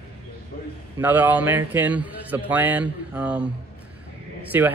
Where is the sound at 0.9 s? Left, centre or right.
Centre.